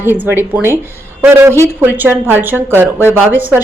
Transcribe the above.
हिंजवडी, पुणे व रोहित फुलचंद भालशंकर, वय 22 वर्ष.